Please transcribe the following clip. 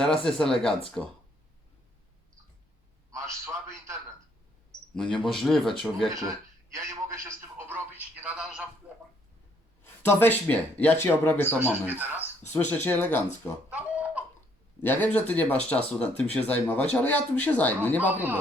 Teraz jest elegancko. Masz słaby internet. No niemożliwe, człowieku. Mówię, że ja nie mogę się z tym obrobić, nie nadążam. To weź mnie, ja ci obrobię to Słyszysz mnie moment. teraz? Słyszę cię elegancko. Ja wiem, że ty nie masz czasu nad tym się zajmować, ale ja tym się zajmę, nie ma problemu.